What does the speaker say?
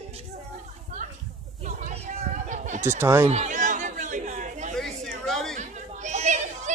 It is time. Lacey, ready?